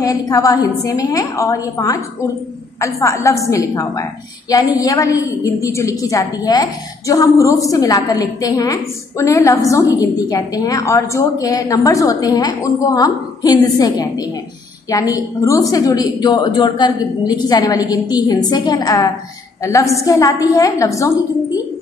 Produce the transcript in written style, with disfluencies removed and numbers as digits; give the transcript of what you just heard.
है लिखा हुआ हिंदसे में है और ये 5 अल्फा लफ्ज़ में लिखा हुआ है। यानी ये वाली गिनती जो लिखी जाती है, जो हम हुरूफ से मिलाकर लिखते हैं, उन्हें लफ्ज़ों की गिनती कहते हैं और जो के नंबर्स होते हैं उनको हम हिंदसे कहते हैं। यानी हुरूफ से जोड़कर लिखी जाने वाली गिनती हिंदसे लफ्ज़ कहलाती है, लफ्ज़ों की गिनती।